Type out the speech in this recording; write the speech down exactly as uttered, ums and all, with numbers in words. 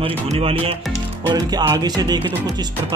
हमारी होने वाली है। और इनके आगे से देखें तो कुछ इस प्रकार।